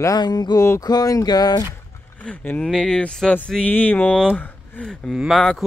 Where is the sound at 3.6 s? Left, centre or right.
Left.